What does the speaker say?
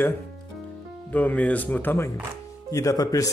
Do mesmo tamanho. E dá para perceber.